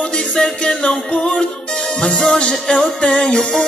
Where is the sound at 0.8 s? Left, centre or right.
Left.